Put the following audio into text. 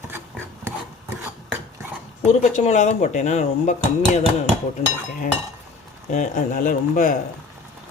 ஒரு பச்சை மிளகா தான் போட்டேன். நான் ரொம்ப கம்மியாக தான் நான் போட்டுருக்கேன். அதனால் ரொம்ப.